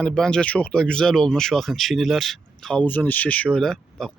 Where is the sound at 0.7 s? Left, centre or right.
Centre.